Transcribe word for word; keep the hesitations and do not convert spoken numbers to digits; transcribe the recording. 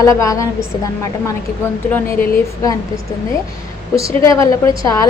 చాలా బాగా అనిపిస్తుంది అనమాట. మనకి గొంతులోని రిలీఫ్గా అనిపిస్తుంది. ఉసిరికాయ వల్ల కూడా చాలా.